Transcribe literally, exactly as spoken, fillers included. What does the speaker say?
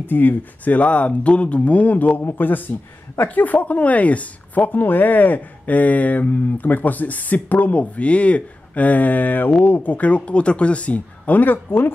Sei lá, dono do mundo, alguma coisa assim. Aqui o foco não é esse. O foco não é, é como é que eu posso dizer, se promover, é, ou qualquer outra coisa assim. A única, o único